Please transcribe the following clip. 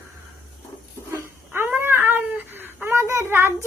আমরা আর আমাদের রাজ্যে।